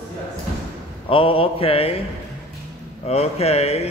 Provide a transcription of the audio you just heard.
Oh, okay. Okay.